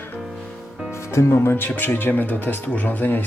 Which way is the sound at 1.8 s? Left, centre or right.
Left.